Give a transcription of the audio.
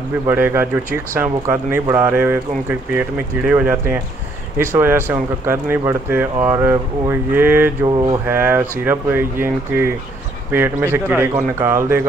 भी बढ़ेगा। जो चिक्स हैं वो कद नहीं बढ़ा रहे, उनके पेट में कीड़े हो जाते हैं, इस वजह से उनका कद नहीं बढ़ते। और वो ये जो है सिरप, ये इनके पेट में से कीड़े को निकाल देगा।